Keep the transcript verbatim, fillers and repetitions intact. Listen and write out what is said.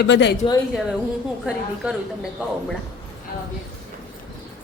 બધા જોઈ છે. હવે હું શું ખરીદી કરું તમને કહું હમણાં.